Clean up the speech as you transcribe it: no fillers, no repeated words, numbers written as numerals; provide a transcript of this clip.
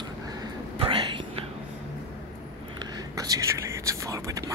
Praying. Because usually it's full with